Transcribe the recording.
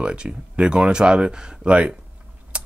You. They're going to try to, like,